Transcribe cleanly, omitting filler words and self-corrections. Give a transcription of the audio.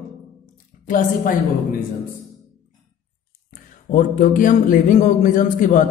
classifying organisms. और क्योंकि हम लिविंग ऑर्गेनिजम्स की बात